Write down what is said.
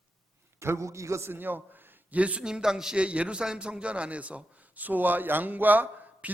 결국 이것은요, 예수님 당시에 예루살렘 성전 안에서 소와 양과